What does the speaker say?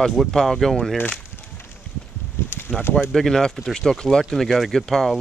Woodpile going here. Not quite big enough, but they're still collecting. They got a good pile of